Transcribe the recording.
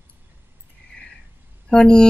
Tony.